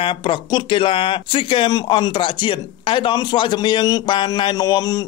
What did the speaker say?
ប្រកួតកីឡាស៊ីហ្គេមអន្តរជាតិ។ ឯកឧត្តមស្វាយសំអៀងបានណែនាំ